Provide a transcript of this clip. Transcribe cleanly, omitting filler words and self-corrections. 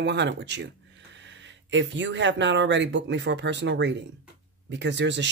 100 with you. If you have not already booked me for a personal reading, because there's a